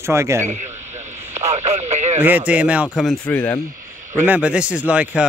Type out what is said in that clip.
Try again. We hear DML coming through them. Remember, this is like